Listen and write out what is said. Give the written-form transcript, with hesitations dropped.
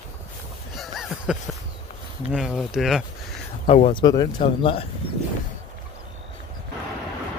Oh dear. I was, but don't tell him that.